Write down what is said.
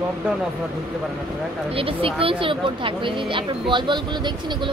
Lockdown offer ধরতে পারেন আপনারা, কারণ যেটা সিকোয়েন্সের উপর থাকবে। যে আপনার বলগুলো দেখছেন, এগুলো।